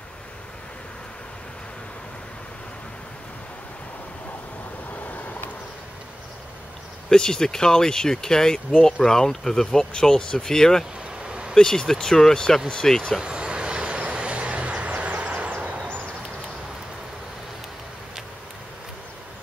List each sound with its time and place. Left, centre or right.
5.1 s vehicle: left
7.1 s speech: centre
11.2 s vehicle: right
11.5 s speech: centre
13.2 s vehicle: right